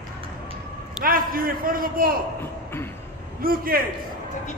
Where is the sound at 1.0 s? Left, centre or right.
Right.